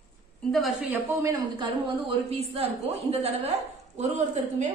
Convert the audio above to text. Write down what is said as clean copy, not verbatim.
இந்த வருஷம் எப்பவுமே நமக்கு கரும்பு வந்து ஒரு பீஸ் தான் இருக்கும். இந்த தடவை ஒரு ஒருத்தருக்குமே